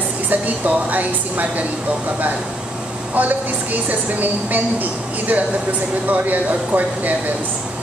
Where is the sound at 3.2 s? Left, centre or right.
Right.